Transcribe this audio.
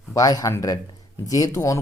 By 100। যেহেতু।